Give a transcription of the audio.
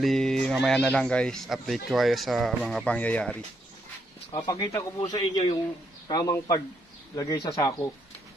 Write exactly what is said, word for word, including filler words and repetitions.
Mamaya na lang guys, update ko kayo sa mga pangyayari. Papakita ko po sa inyo yung tamang paglagay sa sako.